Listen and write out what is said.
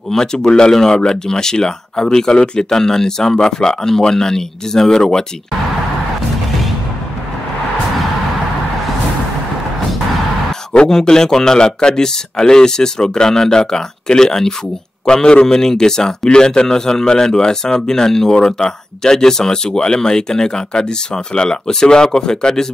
O match bolodalen don ka bila dimanche la, avril kalo tile 14 san 2024, 19h waati. O hukumu kelen kɔnɔna la, Cadiz ale ye se sɔrɔ Granada kan 1-0. Kwame Romeni Nguessan, milieu international malien don, a ye sanga 46 ta. Jaje Samassékou ale ma ye kɛnɛ kan Cadiz fanfɛla la. O sebaaya kɔfɛ, Cadiz.